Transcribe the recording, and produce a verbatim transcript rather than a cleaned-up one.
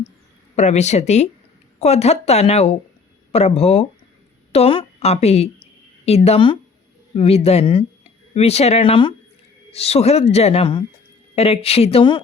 പ്രവിശതി ക്വധ തനൗ പ്രഭോ ത്വം അപി ഇദം വിദൻ വിശരണം സുഹൃജ്ജനം രക്ഷിതും.